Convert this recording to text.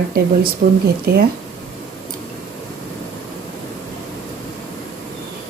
Tablespoon घेते.